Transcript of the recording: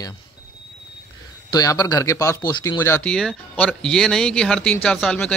है। तो यहाँ पर घर के पास पोस्टिंग हो जाती है और ये नहीं कि हर 3-4 साल में।